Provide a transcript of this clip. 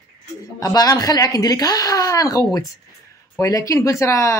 باغا نخلعك ندير لك نغوت، ولكن قلت راه.